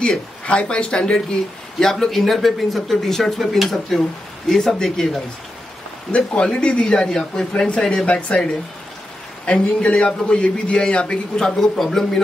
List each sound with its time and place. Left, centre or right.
0.5 s speech: centre
6.1 s speech: left
8.1 s speech: left
9.5 s speech: left; by 12.2 s centre